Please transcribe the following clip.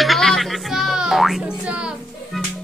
Oh, susah, susah.